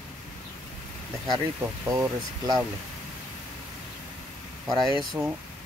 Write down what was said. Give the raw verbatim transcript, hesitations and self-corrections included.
De jarritos, todo reciclable. Para eso.